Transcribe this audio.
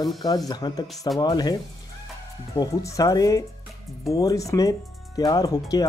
का जहाँ तक सवाल है, बहुत सारे बोर इसमें तैयार होके।